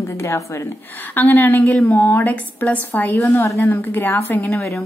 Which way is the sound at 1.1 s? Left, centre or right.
Left.